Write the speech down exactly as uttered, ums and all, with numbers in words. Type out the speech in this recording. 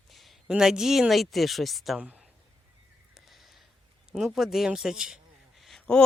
В надії знайти щось там. Ну, подивимося. Чи- О,